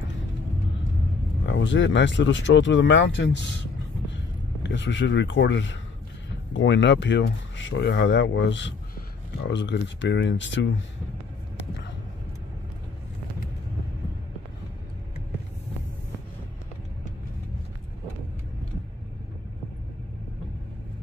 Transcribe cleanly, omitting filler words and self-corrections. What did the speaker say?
That was it. Nice little stroll through the mountains. Guess we should have recorded going uphill. Show you how that was. That was a good experience too.